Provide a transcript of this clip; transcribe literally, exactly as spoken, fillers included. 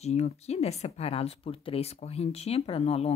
Aqui, né, separados por três correntinhas, para não alongar.